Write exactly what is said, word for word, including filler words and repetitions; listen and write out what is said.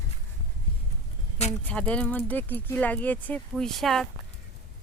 ছাদের মধ্যে কি কি লাগিয়েছে, পুঁই শাক।